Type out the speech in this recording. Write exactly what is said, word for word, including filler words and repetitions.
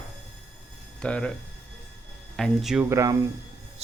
तर अँजिओग्राम.